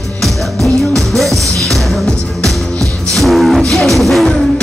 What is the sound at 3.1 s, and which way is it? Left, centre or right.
Music, centre.